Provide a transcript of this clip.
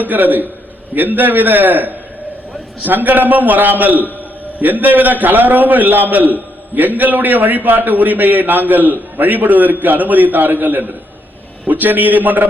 இருக்கிறது. எந்தவித சங்கடமும் வராமல், எந்தவித கலவரமும் இல்லாமல் எங்களுடைய வழிபாட்டு உரிமையை நாங்கள் வழிபடுவதற்கு அனுமதி தாருங்கள் என்று உச்ச நீதிமன்றம்.